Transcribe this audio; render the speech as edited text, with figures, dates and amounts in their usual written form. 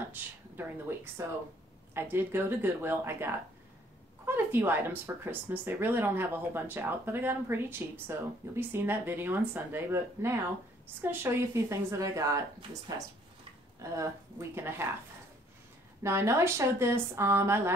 During the week. So I did go to Goodwill. I got quite a few items for Christmas. They really don't have a whole bunch out, but I got them pretty cheap, so you'll be seeing that video on Sunday. But now, I'm just going to show you a few things that I got this past week and a half. Now, I know I showed this on my last